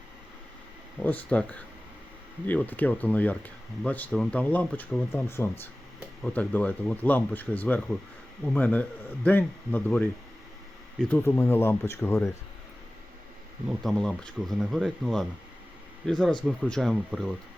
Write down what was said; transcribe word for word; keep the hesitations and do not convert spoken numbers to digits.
Ось так. І отаке от воно ярке. Бачите, вон там лампочка, вон там сонце. Отак давайте. От лампочка зверху у мене день на дворі. І тут у мене лампочка горить. Ну, там лампочка вже не горить, ну ладно. І зараз ми включаємо прилад.